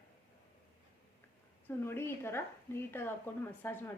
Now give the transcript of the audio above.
So ನೋಡಿ, ಈ ಥರ ನೀಟಾಗಿ ಹಾಕ್ಕೊಂಡು ಮಸಾಜ್ ಮಾಡಿ.